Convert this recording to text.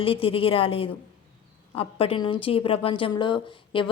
తిరిగి రాలేదు. అప్పటి నుంచి ఈ ప్రపంచంలో.